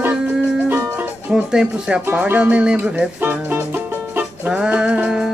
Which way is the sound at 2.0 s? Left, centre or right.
Right.